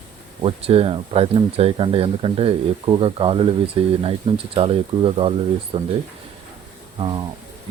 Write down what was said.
వచ్చే ప్రయత్నం చేయకండి. ఎందుకంటే ఎక్కువగా గాలులు వీసి నైట్ నుంచి చాలా ఎక్కువగా గాలులు వీస్తుంది.